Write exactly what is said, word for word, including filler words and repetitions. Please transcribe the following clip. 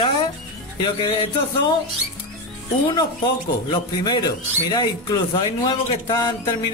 Y lo que estos son unos pocos, los primeros. Mirad, incluso hay nuevos que están terminando.